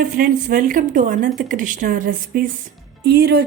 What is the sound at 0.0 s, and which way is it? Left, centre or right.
Speech, right.